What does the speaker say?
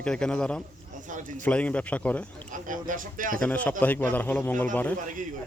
এখানে যারা ফ্লাইং ব্যবসা করে, এখানে সাপ্তাহিক বাজার হলো মঙ্গলবারে।